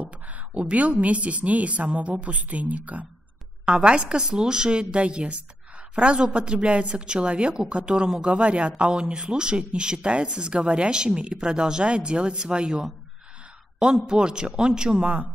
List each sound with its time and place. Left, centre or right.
0.0 s a woman's voice: right
3.6 s speech: right
14.0 s speech: centre